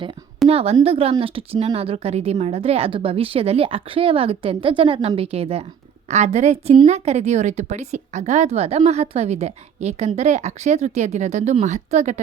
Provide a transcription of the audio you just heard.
ಇನ್ನು 1 ಗ್ರಾಮ್ನಷ್ಟು ಚಿನ್ನನಾದರೂ ಖರೀದಿ ಮಾಡಿದ್ರೆ ಅದು ಭವಿಷ್ಯದಲ್ಲಿ ಅಕ್ಷಯವಾಗುತ್ತೆ ಅಂತ ಜನರ ನಂಬಿಕೆ ಇದೆ. ಆದರೆ ಚಿನ್ನ ಖರೀದಿ ಹೊರತುಪಡಿಸಿ ಅಗಾಧವಾದ ಮಹತ್ವವಿದೆ. ಏಕೆಂದರೆ ಅಕ್ಷಯ ತೃತೀಯ ದಿನದಂದು ಮಹತ್ವ ಘಟನೆ.